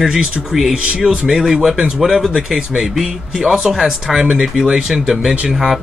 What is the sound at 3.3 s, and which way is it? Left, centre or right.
Speech, right.